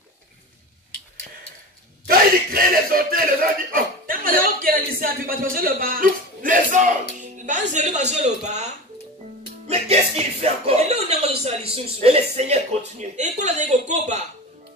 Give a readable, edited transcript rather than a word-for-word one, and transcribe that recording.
Quand il crée les orteils, les gens disent, oh, Ntango azokela lisapi, bato bazoloba, les anges. Banzelu bazoloba, Mais qu'est-ce qu'il fait encore? Eloko ntango azosala lisusu? Et le Seigneur continue. Ekolo azali kokoba.